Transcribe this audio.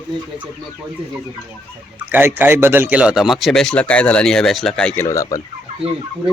नाही, त्याच्यात नाही, कोणत्याच याच्यात नाही आता सध्या. काय काय बदल केला होता मागच्या बॅचला? काय झालं आणि ह्या बॅचला काय केलं होतं आपण? ते पुरे.